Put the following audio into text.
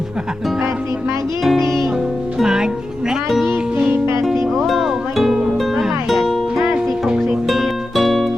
80 มา 24 มา มา 24 80 โอ้ มาอยู่เท่าไหร่อ่ะ 50 60 ปี